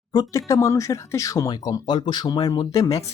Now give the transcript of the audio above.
প্রত্যেকটা মানুষের হাতে সময় কম, অল্প সময়ের মধ্যে ম্যাক্স।